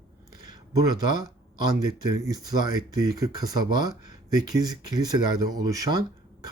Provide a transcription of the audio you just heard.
Burada Undead'lerin istila ettiği yıkık kasaba ve kiliselerden oluşan